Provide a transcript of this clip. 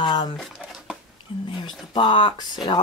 And there's the box. It